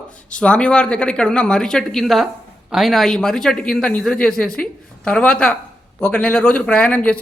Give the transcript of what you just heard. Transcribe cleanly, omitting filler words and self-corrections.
స్వామివారి దగ్గర ఇక్కడ ఉన్న మర్రి చెట్టు కింద ఆయన ఈ మర్రి చెట్టు కింద నిద్ర చేసేసి తర్వాత ఒక నెల రోజులు ప్రయాణం చేసి.